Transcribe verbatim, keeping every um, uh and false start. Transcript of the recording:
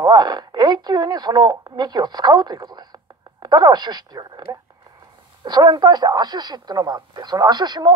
は永久にその幹を使うということです。だから種子っていうわけだよね。それに対して亜種子っていうのもあって、その亜種子も。